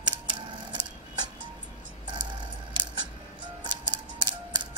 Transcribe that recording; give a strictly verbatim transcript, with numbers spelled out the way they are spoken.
(no speech)